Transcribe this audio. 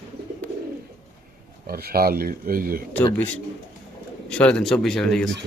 আর শালি এই যে 24 সরে দেন, 24 ঠিক আছে।